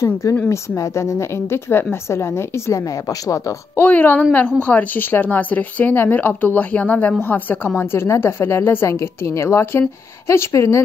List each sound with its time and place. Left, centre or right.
0.0 s a woman's voice: left
3.7 s a woman's voice: left